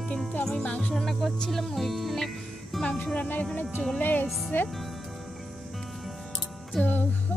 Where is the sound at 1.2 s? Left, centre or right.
Centre.